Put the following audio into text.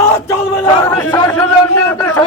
চলবে না।